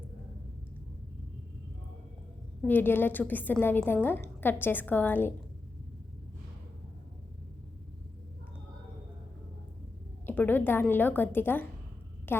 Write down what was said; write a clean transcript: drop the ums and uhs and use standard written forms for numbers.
వీడియోలో చూపిస్తున్న విధంగా కట్ చేసుకోవాలి. ఇప్పుడు దానిలో కొద్దిగా.